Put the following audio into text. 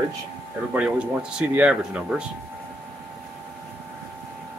Everybody always wants to see the average numbers.